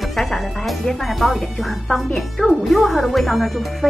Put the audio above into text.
小小的，把它直接放在包里边就很方便。这个5、6号的味道呢，就非